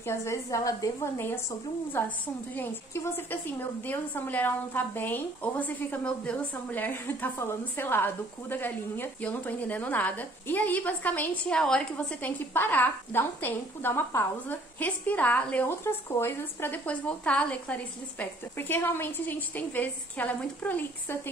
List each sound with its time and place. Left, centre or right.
0.0 s a woman's voice: left
1.1 s speech: left
2.5 s a woman's voice: left
11.5 s a woman's voice: centre
12.2 s a woman's voice: left
15.6 s speech: left
16.8 s a woman's voice: centre